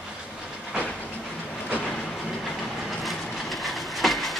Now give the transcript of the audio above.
(no speech)